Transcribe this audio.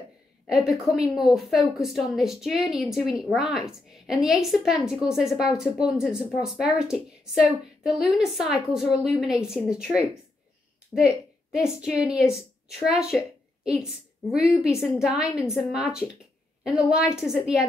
Becoming more focused on this journey and doing it right. And the Ace of Pentacles is about abundance and prosperity. So the lunar cycles are illuminating the truth that this journey is treasure. It's rubies and diamonds and magic. And the light is at the end.